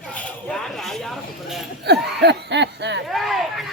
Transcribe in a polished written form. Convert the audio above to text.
யாரா யார கூப்பிடுற?